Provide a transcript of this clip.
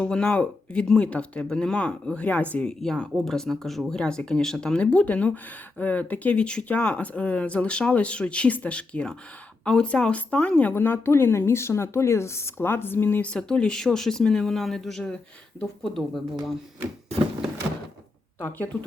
Вона відмита в тебе, нема грязі, я образно кажу, грязі, звісно, там не буде, але таке відчуття залишалось, що чиста шкіра. А оця остання, вона то лі намішана, то лі склад змінився, то лі що, щось мені вона не дуже до вподоби була. Так, я тут.